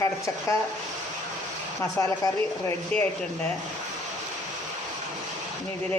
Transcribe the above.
കടച്ചക്ക മസാലക്കറി ready ആയിട്ടുണ്ട്. ഇനി ഇതിലേക്ക്.